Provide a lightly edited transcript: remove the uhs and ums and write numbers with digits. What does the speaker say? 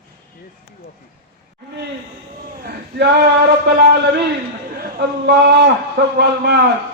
ইয়া রাব্বাল আলামিন, আল্লাহ, শাওয়াল মাস।